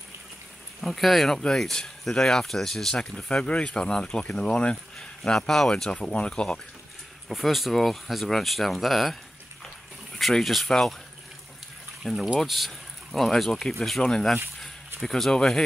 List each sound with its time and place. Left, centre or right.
0.7 s speech: centre
7.2 s speech: centre
12.0 s speech: centre